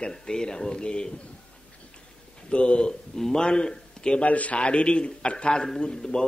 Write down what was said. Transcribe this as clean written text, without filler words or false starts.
करते रहोगे। तो मन केवल शारीरिक अर्थात।